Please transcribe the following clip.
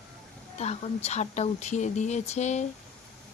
তা এখন ছাদটা উঠিয়ে দিয়েছে।